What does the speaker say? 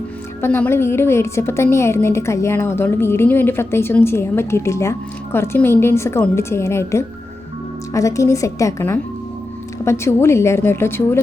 അപ്പം നമ്മൾ വീട് മേടിച്ചപ്പോൾ തന്നെയായിരുന്നു എന്റെ കല്യാണം. അതുകൊണ്ട് വീടിന് വേണ്ടി പ്രത്യേകിച്ചൊന്നും ചെയ്യാൻ പറ്റിയിട്ടില്ല. കുറച്ച് മെയിന്റെനൻസ് ഒക്കെ ഉണ്ട് ചെയ്യാനായിട്ട്, അതൊക്കെ ഇനി സെറ്റാക്കണം. അപ്പം ചൂലില്ലായിരുന്നു കേട്ടോ. ചൂല്.